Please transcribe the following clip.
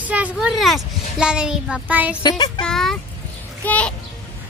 Esas gorras. La de mi papá es esta, que.